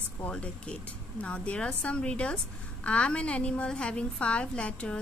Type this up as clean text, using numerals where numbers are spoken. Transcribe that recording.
Called a kid. Now there are some riddles. I am an animal having 5 letters.